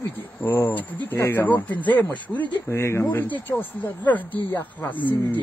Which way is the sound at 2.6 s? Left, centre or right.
Left.